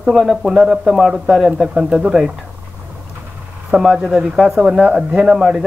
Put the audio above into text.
ವಸ್ತುಗಳನ್ನು ಪುನರ್ರಫ್ತು ಮಾಡುತ್ತಾರೆ ಅಂತಕ್ಕಂಥದ್ದು ರೈಟ್. ಸಮಾಜದ ವಿಕಾಸವನ್ನು ಅಧ್ಯಯನ ಮಾಡಿದ.